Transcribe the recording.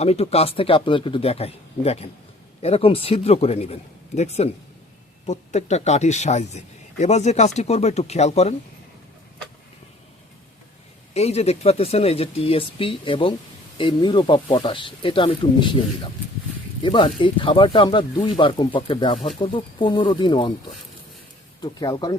আমি একটু কাছ থেকে আপনাদেরকে একটু দেখাই। দেখেন, এরকম ছিদ্র করে নেবেন, দেখছেন, প্রত্যেকটা কাঠির সাহায্যে। এবার যে কাজটি করবো একটু খেয়াল করেন, এই যে দেখতে পাচ্ছেন, এই যে টিএসপি এবং এই muriate of potash, এটা আমি একটু মিশিয়ে নিলাম। এবার এই খাবারটা আমরা দুইবার কমপক্ষে ব্যবহার করব 15 দিন অন্তর। একটু খেয়াল করেন।